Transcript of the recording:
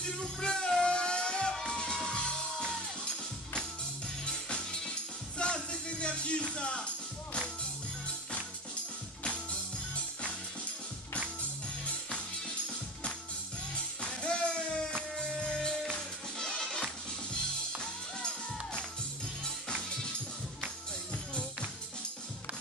S'il vous plaît. Ça, c'est de l'énergie, ça. Hey, hey.